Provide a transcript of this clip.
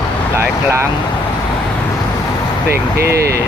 หลายครั้ง สิ่งที่